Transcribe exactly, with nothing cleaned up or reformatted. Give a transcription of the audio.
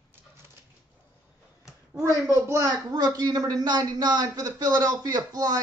Rainbow Black rookie number to ninety-nine for the Philadelphia Flyers.